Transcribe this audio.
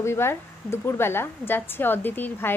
রবিবার দুপুরবেলা যাচ্ছি অদ্বিতীর ভাইয়ের।